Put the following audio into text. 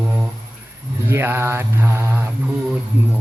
ยะถาพุทโม